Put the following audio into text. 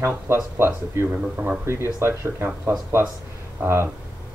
Count plus plus. If you remember from our previous lecture, count plus plus.